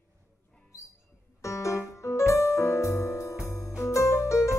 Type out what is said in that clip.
(no speech)